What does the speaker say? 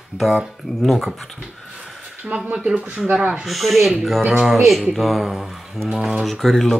Dar nu încăput. Am avut multe lucruri și în garaj, jucărelele, garajul, da, numai jucăriile.